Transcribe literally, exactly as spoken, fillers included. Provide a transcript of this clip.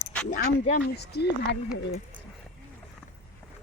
আম যা মিষ্টি, ভারী হয়ে যাচ্ছে।